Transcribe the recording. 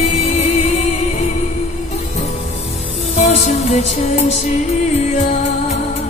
陌生的城市啊。